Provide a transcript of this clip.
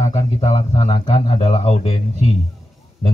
Akan kita laksanakan adalah audiensi.